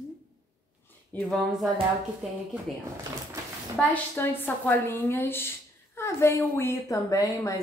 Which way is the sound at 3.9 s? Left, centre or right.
Left.